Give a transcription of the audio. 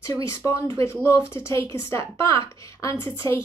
to respond with love, to take a step back and to take